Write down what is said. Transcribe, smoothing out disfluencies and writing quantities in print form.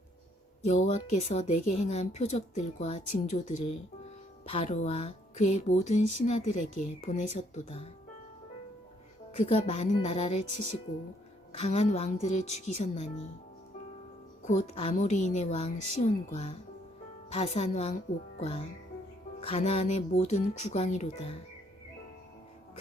여호와께서 내게 행한 표적들과 징조들을 바로와 그의 모든 신하들에게 보내셨도다. 그가 많은 나라를 치시고 강한 왕들을 죽이셨나니 곧 아모리인의 왕 시혼과 바산 왕 옥과 가나안의 모든 국왕이로다.